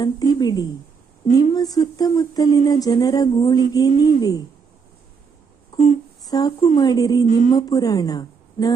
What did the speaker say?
ಬಿಡಿ. ನಿಮ್ಮ ಸುತ್ತಮುತ್ತಲಿನ ಜನರ ಗೋಳಿಗೆ ನೀವೇ ಸಾಕು ಮಾಡಿರಿ ನಿಮ್ಮ ಪುರಾಣ.